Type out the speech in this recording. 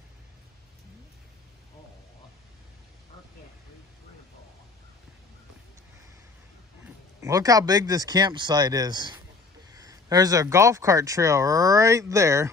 Look how big this campsite is. There's a golf cart trail right there.